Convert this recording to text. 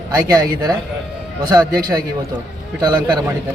ಆಯ್ಕೆ ಆಗಿದ್ದಾರೆ. ಹೊಸ ಅಧ್ಯಕ್ಷರಾಗಿ ಇವತ್ತು ಪೀಠಾಲಂಕಾರ ಮಾಡಿದ್ದಾರೆ.